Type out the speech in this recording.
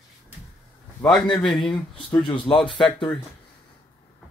Wagner Merino, Studios Loud Factory.